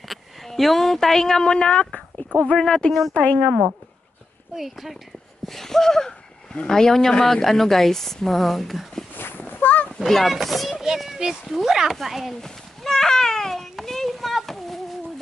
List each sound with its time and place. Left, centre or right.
0.1 s a woman's voice: centre
3.1 s speech: centre
4.6 s speech: centre
9.1 s honk: left
9.9 s speech: centre
11.4 s a sound: centre